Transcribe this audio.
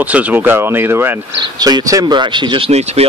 Will go on either end. So your timber actually just needs to be